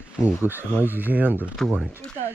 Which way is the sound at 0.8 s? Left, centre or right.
Right.